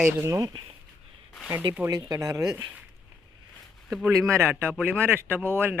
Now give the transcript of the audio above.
ആയിരുന്നു. അടിപൊളി കിണർ. ഇത് പുളിമരാട്ടോ. പുളിമരം ഇഷ്ടംപോലെ ഉണ്ട്.